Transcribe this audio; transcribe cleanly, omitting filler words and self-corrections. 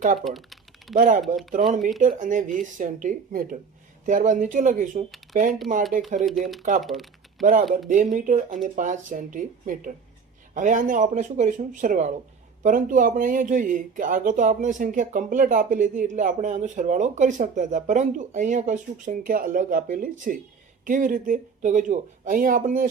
કાપડ બરાબર 3 મીટર અને 20 સેન્ટીમીટર. ત્યારબાદ નીચે લખીશું, પેન્ટ માટે ખરીદેલ કાપડ બરાબર 2 મીટર અને 5 સેન્ટીમીટર. હવે આને આપણે શું કરીશું? સરવાળો. પરંતુ આપણે અહીંયા જોઈએ કે આગળ તો આપણે સંખ્યા કમ્પ્લીટ આપેલી હતી, એટલે આપણે આનો સરવાળો કરી શકતા હતા, પરંતુ અહીંયા કશુંક સંખ્યા અલગ આપેલી છે. કેવી રીતે? તો કે જુઓ, અહીંયા આપણને.